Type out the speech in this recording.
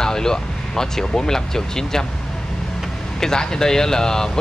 Nào thì lựa, nó chỉ có 45 triệu 900. Cái giá trên đây là.